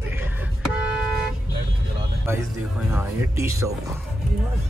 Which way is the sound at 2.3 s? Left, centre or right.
Centre.